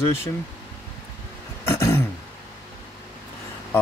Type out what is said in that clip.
Position.